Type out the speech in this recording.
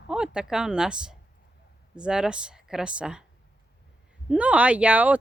От така у нас зараз краса. Ну, а я от.